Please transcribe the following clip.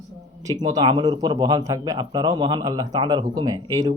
ঠিকমতো আমলের উপর বহাল থাকবে, আপনারাও মহান আল্লাহ তাআলার হুকুমে এই।